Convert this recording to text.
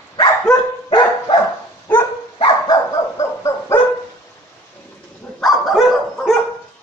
(no speech)